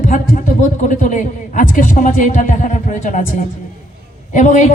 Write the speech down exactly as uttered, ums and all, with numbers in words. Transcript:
ভ্রাতৃত্ববোধ করে তোলে, আজকের সমাজে এটা দেখানোর প্রয়োজন আছে। এবং এই।